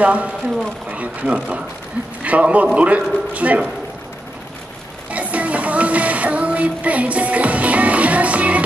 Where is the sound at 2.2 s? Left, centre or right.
Right.